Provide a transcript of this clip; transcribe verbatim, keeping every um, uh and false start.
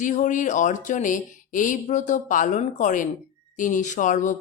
শ্রীহরির অর্চনে এই ব্রত পালন করেন, তিনি সর্ব।